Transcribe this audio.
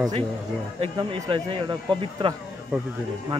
चाहिँ एकदम यसलाई चाहिँ एउटा पवित्र। पवित्र।